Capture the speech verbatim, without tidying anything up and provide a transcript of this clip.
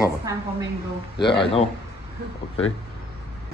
It's time for mango. Yeah, I know. Okay.